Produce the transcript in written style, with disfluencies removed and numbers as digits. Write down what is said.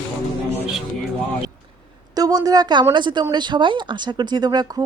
তো বন্ধুরা, কেমন আছো তোমরা সবাই? আশা করছি তোমরা খুব